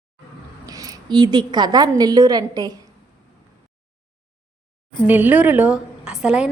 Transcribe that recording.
ఇది కదా నెల్లూరు అంటే. నెల్లూరులో అసలైన.